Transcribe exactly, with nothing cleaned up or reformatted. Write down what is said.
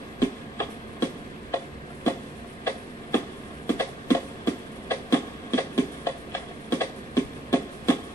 (no speech)